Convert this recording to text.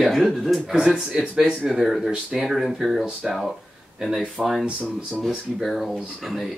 Good to do. Because it's basically their standard imperial stout, and they find some whiskey barrels and they